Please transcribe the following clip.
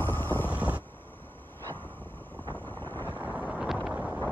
(no speech)